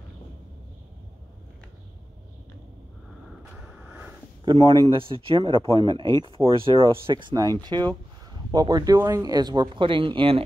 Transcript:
Good morning, this is Jim at appointment 840692. What we're doing is we're putting in